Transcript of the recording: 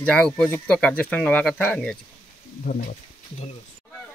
ଯାହା ଉପଯୁକ୍ତ କାର୍ଯ୍ୟାନୁଷ୍ଠାନ ନେବା କଥା ନିଆଯିବ। ଧନ୍ୟବାଦ। ଧନ୍ୟବାଦ।